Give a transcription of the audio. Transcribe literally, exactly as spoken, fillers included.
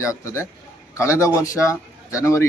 ಆಗ್ತದೆ. ಕಳೆದ ವರ್ಷ ಜನವರಿ.